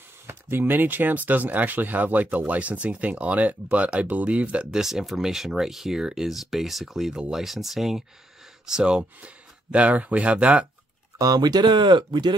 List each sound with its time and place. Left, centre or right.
0.3 s speech: right
4.7 s speech: centre
11.1 s speech: right